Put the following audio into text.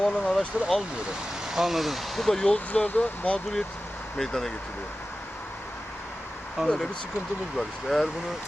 Olan araçları almıyorlar. Anladım. Bu da yolcularda mağduriyet meydana getiriyor. Anladım. Böyle bir sıkıntımız var işte. Eğer bunu